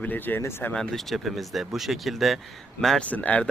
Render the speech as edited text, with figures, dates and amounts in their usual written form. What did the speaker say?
Bileceğiniz hemen dış cephemizde bu şekilde Mersin Erdem.